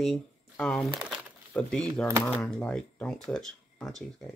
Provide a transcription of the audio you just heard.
But these are mine. Like, don't touch my cheesecake.